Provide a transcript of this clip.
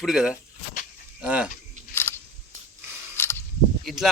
ఇప్పుడు కదా ఇట్లా.